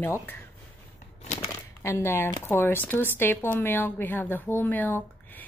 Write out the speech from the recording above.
Milk. And then of course two staple milk. We have the whole milk.